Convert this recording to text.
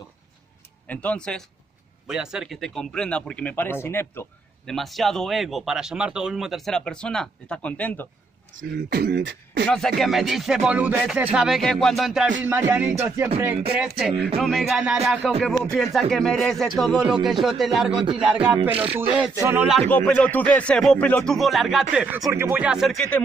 Entonces, voy a hacer que te comprenda porque me parece inepto. Demasiado ego para llamarte a vos mismo tercera persona. ¿Estás contento? No sé qué me dice boludeces, sabe que cuando entra el beat Marianito siempre crece. No me ganarás aunque vos piensas que merece todo lo que yo te largo, te largas pelotudeces. Yo no largo pelotudeces, vos pelotudo largate, porque voy a hacer que te